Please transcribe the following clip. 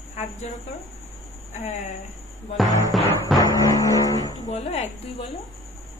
হাত জোড়ো করো। হ্যাঁ বলো, একটু বলো, 1 2 বলো।